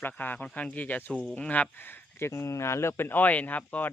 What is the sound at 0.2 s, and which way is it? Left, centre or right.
Speech, centre.